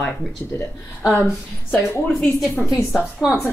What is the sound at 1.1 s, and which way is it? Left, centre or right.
Speech, left.